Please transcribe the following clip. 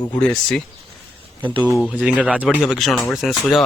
ঘুরে এসেছি, কিন্তু যেদিনকার রাজবাড়ি হবে কৃষ্ণনগরে সেখানে সোজা।